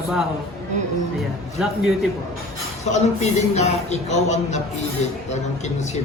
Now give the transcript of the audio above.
Trabaho. Ayan. Black Beauty po. So anong feeling na ikaw ang napili? Talagang kinonsider